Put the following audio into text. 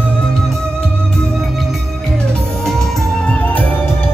(no speech)